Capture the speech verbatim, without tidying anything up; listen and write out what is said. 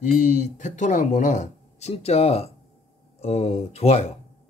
이 테토나무나 진짜 어, 좋아요.